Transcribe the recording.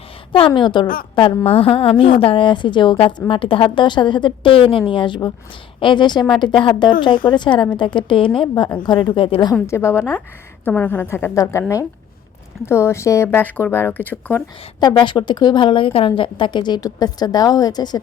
তো আমিও তো তার মা, আমিও দাঁড়ায় আছি যে ও গাছ মাটিতে হাত দেওয়ার সাথে সাথে টেনে নিয়ে আসবো। এই যে সে মাটিতে হাত দেওয়ার ট্রাই করেছে আর আমি তাকে টেনে ঘরে ঢুকাই দিলাম যে বাবা না, তোমার ওখানে থাকার দরকার নেই। তো সে ব্রাশ করবে আরও কিছুক্ষণ। তার ব্রাশ করতে খুবই ভালো লাগে, কারণ তাকে যে টুথপেস্টটা দেওয়া হয়েছে সেটা।